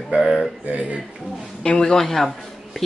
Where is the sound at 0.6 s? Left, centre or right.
Right.